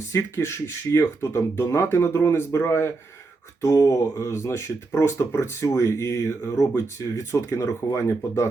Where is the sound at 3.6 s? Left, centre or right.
Left.